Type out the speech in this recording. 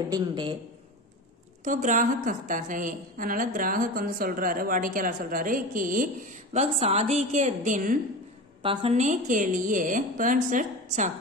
Wedding day. तो ग्राहक कहता है, அதனால கிராஹக் வந்து சொல்றாரு, வாடிக்கையாளர் சொல்றாரு, कि वह शादी के दिन पहनने के लिए पैंट शर्ट।